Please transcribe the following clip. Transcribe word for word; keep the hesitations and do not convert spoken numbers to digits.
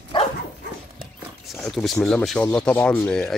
صحته بسم الله ما شاء الله. طبعا.